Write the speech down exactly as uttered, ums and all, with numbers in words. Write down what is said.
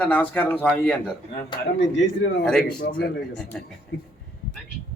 నమస్కారం స్వామీజీ అంటారు. మేము జై శ్రీరామ్. హరే కృష్ణ. ప్రాబ్లం లేదు కదా.